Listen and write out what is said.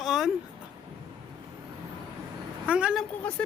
On? Ang alam ko kasi.